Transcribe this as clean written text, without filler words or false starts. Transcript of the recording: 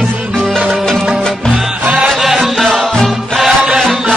زينب.